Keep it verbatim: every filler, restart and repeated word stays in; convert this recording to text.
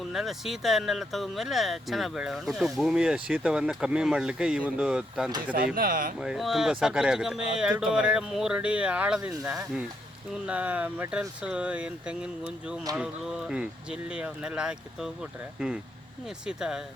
ಇವನ್ನೆಲ್ಲ ಶೀತವನ್ನೆಲ್ಲ ತೆಗೆದ್ಮೇಲೆ ಚೆನ್ನಾಗಿ ಬೆಳವಣಿಗೆ. ಒಟ್ಟು ಭೂಮಿಯ ಶೀತವನ್ನು ಕಮ್ಮಿ ಮಾಡಲಿಕ್ಕೆ ಈ ಒಂದು ತಾಂತ್ರಿಕತೆ ಈ- ತುಂಬಾ ಸಹಕಾರಿಯಾಗುತ್ತೆ. ಕಮ್ಮಿ ಎರಡೂವರೆ ಮೂರು ಅಡಿ ಆಳದಿಂದ ಹ್ಮ್ ಇವನ್ನ ಮೆಟಲ್ಸ್ ಏನು ತೆಂಗಿನ ಗುಂಜು, ಮಳಲು, ಹ್ಮ್. ಜಲ್ಲಿ ಅವನ್ನೆಲ್ಲ ಹಾಕಿ ತೆಗ್ದ್ಬಿಟ್ರೆ ಹ್ಮ್ ನೀರು ಶೀತ.